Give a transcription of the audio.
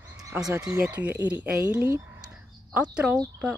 Also die tun ihre Eili an die Raupen.